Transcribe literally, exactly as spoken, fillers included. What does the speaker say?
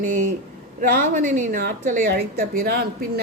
ராவணனின் ஆற்றலை அழித்த பிரான் பின்னர்.